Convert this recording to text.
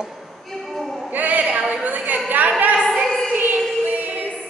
Good, Allie, really good. Down to 16, please.